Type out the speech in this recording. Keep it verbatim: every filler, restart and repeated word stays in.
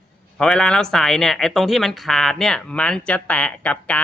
พอเวลาเราใส่เนี่ยไอ้ตรงที่มันขาดเนี่ยมันจะแตะกับกาว